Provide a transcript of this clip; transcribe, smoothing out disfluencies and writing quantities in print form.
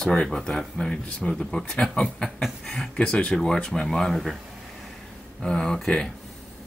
Sorry about that. Let me just move the book down. Guess I should watch my monitor. Okay.